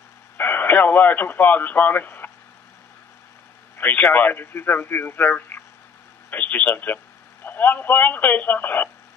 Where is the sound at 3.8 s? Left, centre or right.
Left.